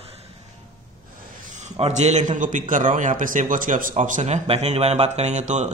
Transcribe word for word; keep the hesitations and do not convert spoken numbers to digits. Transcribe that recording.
और जे लेंटन को पिक कर रहा हूँ। यहाँ पे सेफ गॉच की ऑप्शन है। बैटिंग के बारे में बात करेंगे तो।